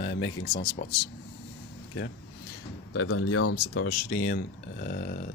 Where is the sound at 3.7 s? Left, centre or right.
Left.